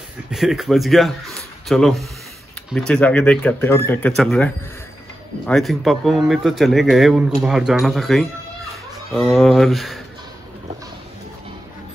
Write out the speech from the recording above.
1 बज गया। चलो नीचे जाके देख के आते हैं और क्या क्या चल रहा है। I think papa mummy तो चले गए, उनको बाहर जाना था कहीं। और।